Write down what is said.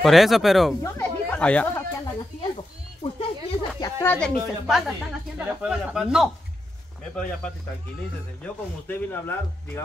Por eso, pero Yo me fijo las cosas que andan haciendo. ¿Usted piensa que atrás de mis espaldas están haciendo las cosas? No. Mire, pero ya, Pati, tranquilícese. Yo con usted vine a hablar, digamos.